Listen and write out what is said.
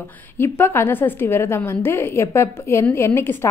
இப்போ கந்தசஷ்டி விரதம் வந்து எப்போ என்னைக்கு ஸ்டார்ட்.